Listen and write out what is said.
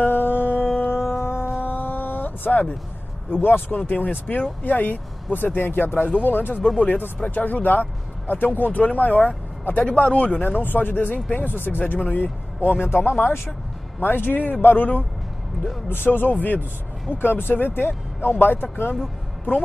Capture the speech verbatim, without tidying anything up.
Sabe? Eu gosto quando tem um respiro, e aí você tem aqui atrás do volante as borboletas para te ajudar a ter um controle maior, até de barulho, né? Não só de desempenho, se você quiser diminuir ou aumentar uma marcha, mas de barulho dos seus ouvidos. O câmbio C V T é um baita câmbio para uma